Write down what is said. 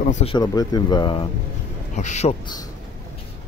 הנושא של הבריטים והשוט.